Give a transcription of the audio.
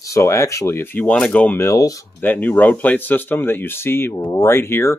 So actually, if you want to go mills, that new road plate system that you see right here,